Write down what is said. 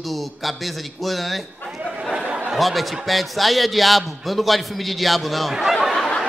Do cabeça de coisa, né? Robert Pattinson, aí é diabo. Eu não gosto de filme de diabo, não.